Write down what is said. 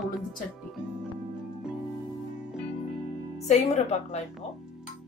உளுந்து சட்னி. செய்முறை பார்க்கலாம். இப்போ.